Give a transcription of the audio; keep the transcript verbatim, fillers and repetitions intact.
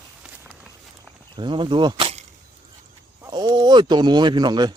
เฮ้ยมาเบิ่งดู โอ้ยตัวหนูไหมพี่น้องเลย